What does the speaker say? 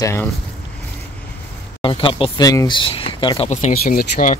Down. Got a couple things from the truck.